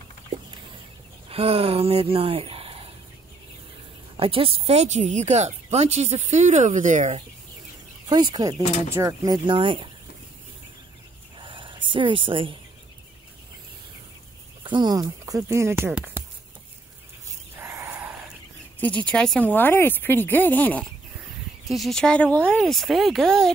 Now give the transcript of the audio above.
Oh, Midnight. I just fed you. You got bunches of food over there. Please quit being a jerk, Midnight. Seriously. Come on, quit being a jerk. Did you try some water? It's pretty good, ain't it? Did you try the water? It's very good.